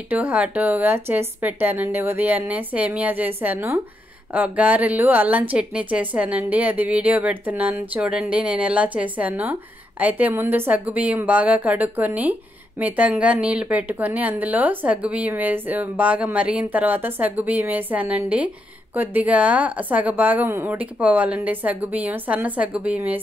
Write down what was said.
ఇటు హాటుగా చేసి పెట్టానండి. ఉదయాన్నే సేమియా చేశాను, గారెలు, అల్లం చట్నీ చేశానండి. అది వీడియో పెడుతున్నాను చూడండి నేను ఎలా చేశానో. అయితే ముందు సగ్గుబియ్యం బాగా కడుక్కొని మితంగా నీళ్లు పెట్టుకొని అందులో సగ్గుబియ్యం వేసి బాగా మరిగిన తర్వాత సగ్గుబియ్యం వేసానండి. కొద్దిగా సగభాగం ఉడికిపోవాలండి సగ్గుబియ్యం, సన్న సగ్గుబియ్యం వేసి.